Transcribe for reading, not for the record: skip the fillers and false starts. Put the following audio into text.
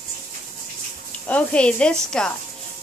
Okay, this guy.